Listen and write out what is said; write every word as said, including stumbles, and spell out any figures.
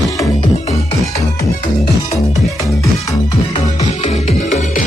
(no speech)